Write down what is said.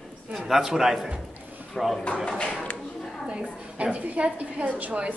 So that's what I think, probably, yeah. Thanks. And if you had a choice.